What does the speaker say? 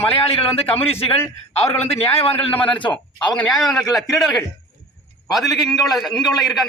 மலையாளிகள் வந்து கம்யூனிஸ்டுகள், அவர்கள் வந்து நியாயவான்கள் நம்ம நினைச்சோம். அவங்க நியாயவான்கள் இல்ல, திருடர்கள். பதிலுக்கு இங்க உள்ள இருக்காங்க.